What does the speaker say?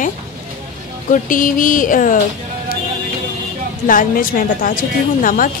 कुटी हुई लाल मिर्च मैं बता चुकी हूँ। नमक।